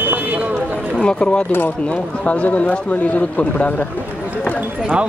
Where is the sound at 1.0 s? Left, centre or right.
Centre.